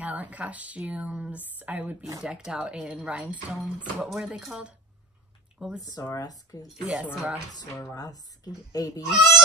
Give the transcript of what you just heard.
Talent costumes. I would be decked out in rhinestones. What were they called? What was it? Swarovski. Yeah, Swarovski. ADs.